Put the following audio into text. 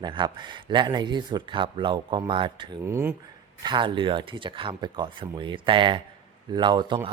นะครับ และในที่สุดครับเราก็มาถึงท่าเรือที่จะข้ามไปเกาะสมุย แต่เราต้อง